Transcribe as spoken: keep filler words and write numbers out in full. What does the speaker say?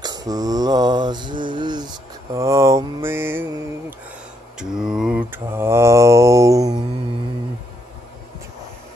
Claus is coming to town.